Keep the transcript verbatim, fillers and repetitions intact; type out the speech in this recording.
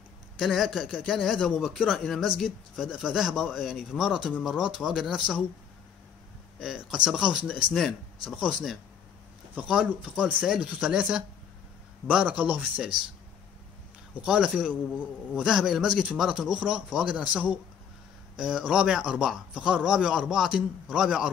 كان كان يذهب مبكرا إلى المسجد، فذهب يعني في مرة من المرات فوجد نفسه قد سبقه اثنان سبقه اثنان فقال فقال ثالث ثلاثة بارك الله في الثالث. وقال في وذهب إلى المسجد في مرة أخرى فوجد نفسه رابع أربعة، فقال رابع أربعة رابع.